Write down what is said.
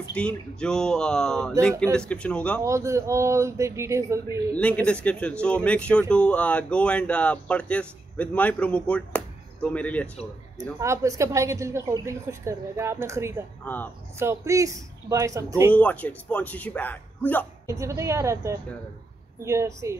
15 जो link in description होगा। All the details will be link in description, so make sure to go and purchase with my promo code, तो मेरे लिए अच्छा होगा, you know. आप इसके भाई के दिल खुश कर रहे हैं अगर आपने खरीदा। हाँ। So please buy something. Go watch it, sponsorship ad. इनसे पता क्या रहता है? क्या रहता है? UFC।